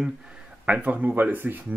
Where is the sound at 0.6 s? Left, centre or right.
Centre.